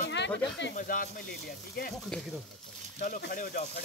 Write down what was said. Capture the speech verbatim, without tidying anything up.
मजाक में ले लिया, ठीक है? चलो खड़े हो जाओ, खड़े।